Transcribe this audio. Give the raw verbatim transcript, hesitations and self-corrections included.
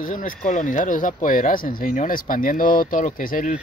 Eso no es colonizar, eso es apoderarse. Se vinieron expandiendo todo lo que es el